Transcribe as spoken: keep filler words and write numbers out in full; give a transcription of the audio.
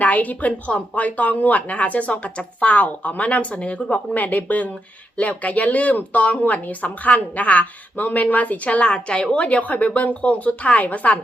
ใดที่เพิ่นพร้อมปล่อยต่องวดนะคะเซียนซองก็จะเฝ้าเอามานำเสนอคุณพ่อคุณแม่ได้เบิ่งแล้วก็อย่าลืมต่องวดนี้สำคัญนะคะบ่แม่นว่าสิชะล่าใจโอ้ยเดี๋ยวค่อยไปเบิ่งโค้งสุดท้ายว่าซั่น。